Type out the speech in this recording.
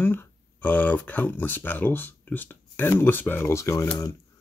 Of countless battles, just endless battles going on.